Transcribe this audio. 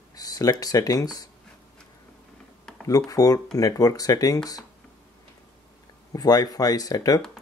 Select settings, look for network settings, Wi-Fi setup.